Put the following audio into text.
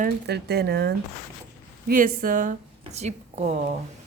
뜰 때는 위에서 찝고.